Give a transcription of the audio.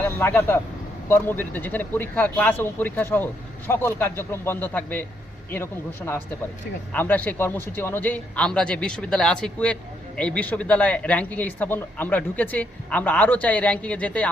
লাগাতার কর্মবিরতি, যেখানে পরীক্ষা, ক্লাস এবং পরীক্ষা সহ সকল কার্যক্রম বন্ধ থাকবে, এরকম ঘোষণা আসতে পারে। আমরা সেই কর্মসূচি অনুযায়ী আমরা যে বিশ্ববিদ্যালয়ে আছি কুয়েট, এই বিশ্ববিদ্যালয়ে র্যাঙ্কিংয়ে স্থাপন আমরা ঢুকেছি। আমরা আরও চাই র্যাঙ্কিংয়ে যেতে।